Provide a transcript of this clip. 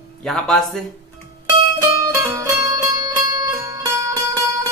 यहाँ पास से।